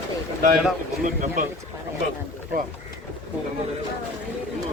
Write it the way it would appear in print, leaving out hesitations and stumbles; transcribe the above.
2350 50.